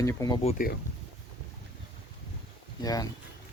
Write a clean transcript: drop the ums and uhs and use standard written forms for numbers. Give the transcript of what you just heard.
Niyo pong mabuti oh. Yan.